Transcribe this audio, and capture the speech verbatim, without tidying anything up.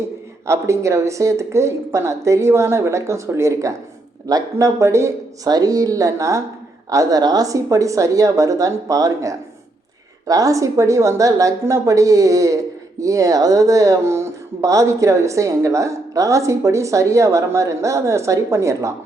அப்படிங்கிற விஷயத்துக்கு இப்போ நான் தெளிவான விளக்கம் சொல்லியிருக்கேன். லக்னப்படி சரியில்லைன்னா அதை ராசிப்படி சரியாக வருதான்னு பாருங்கள். ராசிப்படி வந்தால் லக்னப்படி அதாவது பாதிக்கிற விஷயங்களை ராசிப்படி சரியாக வர மாதிரி இருந்தால் அதை சரி பண்ணிடலாம்.